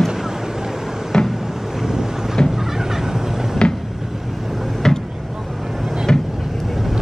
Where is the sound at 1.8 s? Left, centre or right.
Centre.